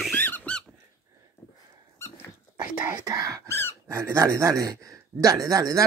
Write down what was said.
Ahí está, ahí está. Dale, dale, dale. Dale, dale, dale.